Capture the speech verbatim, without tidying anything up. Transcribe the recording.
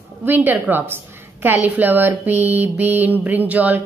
Winter crops: cauliflower, pea, bean, brinjal.